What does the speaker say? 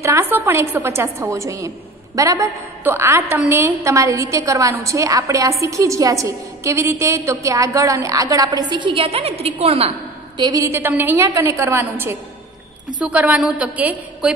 ત્રાસો પણ 150 થવો જોઈએ, બરાબર? તો આ તમને તમારી રીતે કરવાનું છે. આપણે આ શીખી જ ગયા છે. કેવી રીતે? તો કે આગળ અને આગળ આપણે શીખી ગયા હતા ને ત્રિકોણમાં, તો એવી રીતે તમને અહીંયા કને કરવાનું છે. શું કરવાનું? તો કે કોઈ